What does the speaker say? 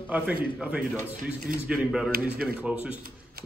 I think he does. He's getting better and he's getting close. Just